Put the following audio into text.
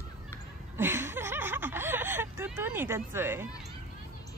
嘟嘟你的嘴。